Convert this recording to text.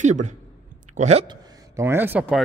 Fibra, correto? Então essa parte.